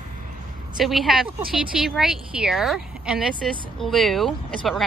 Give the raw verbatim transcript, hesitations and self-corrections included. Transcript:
So we have T T right here, and this is Lou, is what we're gonna